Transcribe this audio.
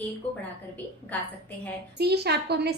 Scale को बढ़ाकर भी गा सकते हैं। सी शार्प को हमने।